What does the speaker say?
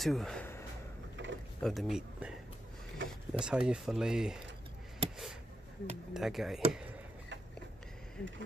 Two of the meat. That's how you fillet that guy.